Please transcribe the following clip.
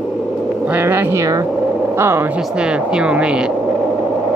Right here. Oh, just the people made it.